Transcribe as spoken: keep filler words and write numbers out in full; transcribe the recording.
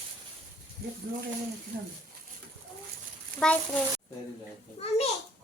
Bye friend. Mummy.